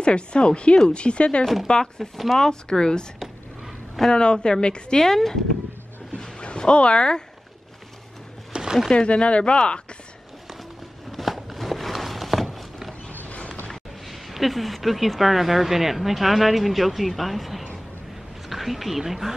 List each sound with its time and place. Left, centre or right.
0.0 s a woman's voice: left
1.7 s speech: centre
4.1 s a woman's voice: left
5.0 s speech: centre
6.1 s speech: left
8.5 s a sound: centre
8.9 s a woman's voice: left
11.1 s walk: centre
13.1 s a sound: left
13.7 s speech: centre